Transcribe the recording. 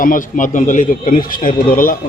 ಸಾಮಾಜಿಕ ಮಾಧ್ಯಮದಲ್ಲಿ ಇದು ಕನಿಷ್ಠ ಇರ್ಬೋದು, ಅವರೆಲ್ಲ.